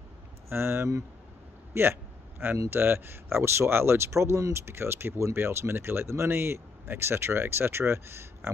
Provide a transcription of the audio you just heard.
Yeah, and that would sort out loads of problems because people wouldn't be able to manipulate the money, etc., etc. And